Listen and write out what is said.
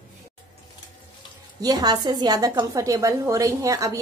ये हाथ से ज्यादा कंफर्टेबल हो रही हैं। अब।